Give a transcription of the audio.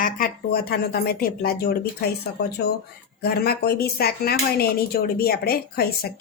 આ ખાટું અથાણું તમે થેપલા જોડ બી ખાઈ શકો છો. ઘરમાં કોઈ બી શાક ના હોય ને એની જોડ બી આપણે ખાઈ શકીએ.